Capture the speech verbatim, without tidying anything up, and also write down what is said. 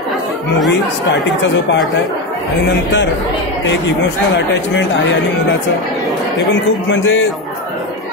Movie स्टार्टिंगचा जो part आहे आणि नंतर ते एक इमोशनल अटॅचमेंट आहे आणि मुलाचं ते पण खूप म्हणजे.